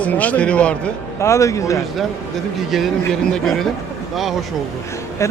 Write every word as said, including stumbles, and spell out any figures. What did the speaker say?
İşleri vardı. Daha da güzel. O yüzden dedim ki gelelim, yerinde görelim. Daha hoş oldu.